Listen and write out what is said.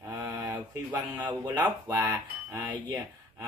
Phi Vân Vlog và.